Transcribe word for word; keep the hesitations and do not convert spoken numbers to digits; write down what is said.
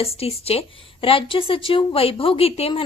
जस्टिसचे राज्य सचिव वैभव गीते.